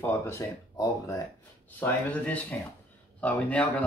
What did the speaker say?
5% of that. Same as a discount. So we're now going